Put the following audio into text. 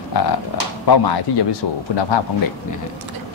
เป้าหมายที่จะไปสู่คุณภาพของเด็กนะฮะ